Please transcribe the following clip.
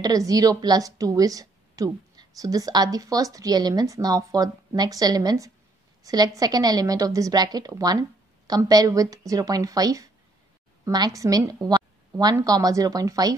0 plus 2 is 2. So these are the first three elements. Now for next elements, select second element of this bracket 1, compare with 0.5, max min 1, 1 comma 0.5.